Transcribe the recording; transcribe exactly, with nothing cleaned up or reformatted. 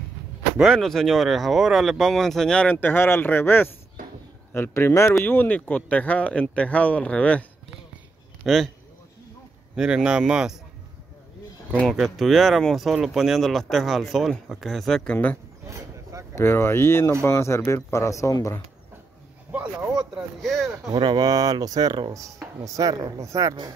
Bueno, señores, ahora les vamos a enseñar a entejar al revés. El primero y único teja, entejado al revés. ¿Eh? Miren nada más. Como que estuviéramos solo poniendo las tejas al sol a que se sequen, ¿ves? Pero ahí nos van a servir para sombra. Va la otra ligera. Ahora va los cerros, los cerros, los cerros.